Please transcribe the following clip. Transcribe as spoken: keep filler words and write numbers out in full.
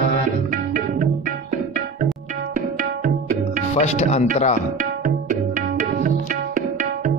First Antara.